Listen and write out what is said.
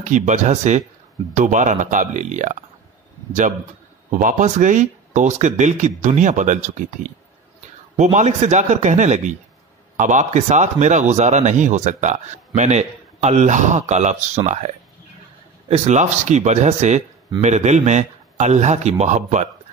की वजह से दोबारा नकाब ले लिया। जब वापस गई तो उसके दिल की दुनिया बदल चुकी थी। वो मालिक से जाकर कहने लगी, अब आपके साथ मेरा गुजारा नहीं हो सकता। मैंने अल्लाह का लफ्ज सुना है, इस लफ्ज की वजह से मेरे दिल में अल्लाह की मोहब्बत।